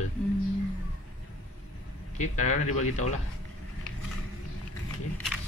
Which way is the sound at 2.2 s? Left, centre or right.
Left.